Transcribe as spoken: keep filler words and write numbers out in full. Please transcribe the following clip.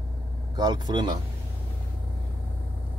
Calc frâna.